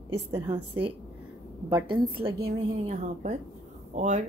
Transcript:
इस तरह से बटन्स लगे हुए हैं यहाँ पर। और।